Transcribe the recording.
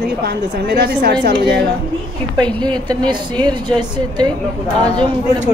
5-10 साल, मेरा भी 60 साल हो जाएगा। कि पहले इतने शेर जैसे थे, आजमगढ़।